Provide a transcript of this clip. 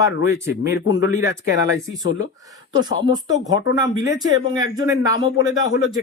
রয়েছে, মেয়ের কুণ্ডলীর আজকে অ্যানালাইসিস হলো, তো সমস্ত ঘটনা মিলেছে এবং একজনের নামও বলে দেওয়া হলো।